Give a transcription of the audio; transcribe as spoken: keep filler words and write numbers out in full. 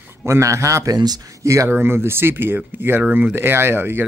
When that happens, you gotta remove the C P U, you gotta remove the A I O, you gotta